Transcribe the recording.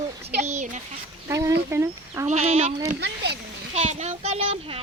ดีอยู่นะคะ ไปนะไปนะเอามาให้น้องเล่น มันเป็นแขนน้องก็เริ่มหา